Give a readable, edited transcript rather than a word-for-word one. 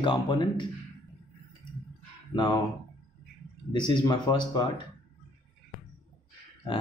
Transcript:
Component. Now this is my first part.